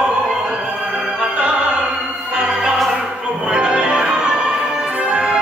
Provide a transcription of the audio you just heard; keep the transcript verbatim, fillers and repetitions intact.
Forma tan fatal como el adiós.